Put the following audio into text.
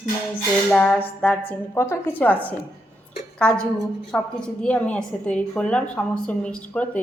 কিশমিশ, এলাচ, দারচিনি কত কিছু আছে, কাজু সব কিছু দিয়ে আমি আজকে তৈরি করলাম, সমস্ত মিক্সড করে।